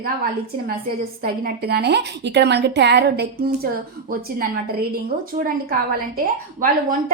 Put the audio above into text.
వాళ్ళు ఇచ్చిన మెసేజెస్ తగినట్టుగానే ఇక్కడ మనకి టారో డెక్ నుంచి వచ్చిందనమాట రీడింగ్. చూడండి, కావాలంటే వాళ్ళు.